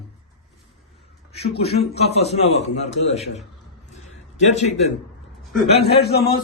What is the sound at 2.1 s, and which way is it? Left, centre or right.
Speech, centre.